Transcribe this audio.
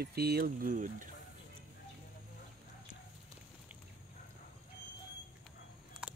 Feel good.